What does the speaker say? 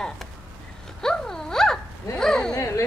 Ne, ne, ne.